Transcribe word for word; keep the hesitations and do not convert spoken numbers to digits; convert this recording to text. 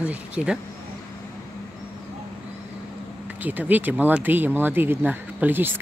Смотрите, какие, да? Какие-то, видите, молодые, молодые, видно, политические.